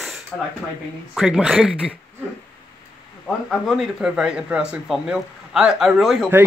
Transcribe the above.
I like my beanies. Craig McHugh. I'm going to need to put a very interesting thumbnail. I really hope. Hey.